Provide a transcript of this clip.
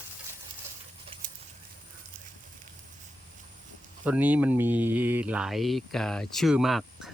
ต้นนี้มันมีหลายชื่อมาก